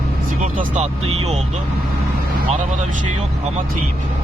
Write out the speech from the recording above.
Sigortası da attı, iyi oldu. Arabada bir şey yok ama teyip.